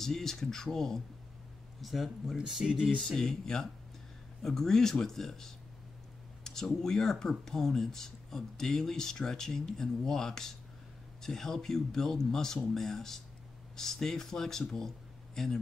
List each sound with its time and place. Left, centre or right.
0.0 s speech: centre
1.8 s speech: centre
2.3 s speech: centre
3.1 s speech: centre